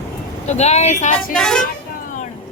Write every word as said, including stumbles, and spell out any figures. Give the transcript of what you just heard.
તો ગાઈસ, આ છે પાટણ.